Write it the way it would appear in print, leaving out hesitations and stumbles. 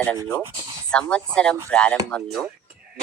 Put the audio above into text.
సంవత్సరం ప్రారంభంలో.